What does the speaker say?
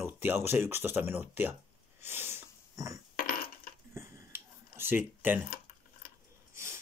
Minuuttia, onko se 11 minuuttia? Sitten.